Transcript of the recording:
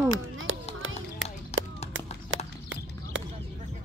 Nice fight.